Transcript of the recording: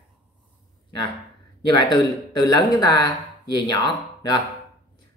Như vậy từ lớn chúng ta về nhỏ, được không?